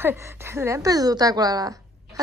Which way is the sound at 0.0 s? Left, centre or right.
Centre.